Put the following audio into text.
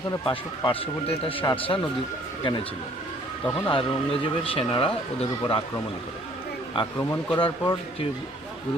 ওখানে পার্শ্ববর্তী একটা সারসা নদী এখানে ছিল। তখন আওরঙ্গজেবের সেনারা ওদের উপর আক্রমণ করে। আক্রমণ করার পর গুরু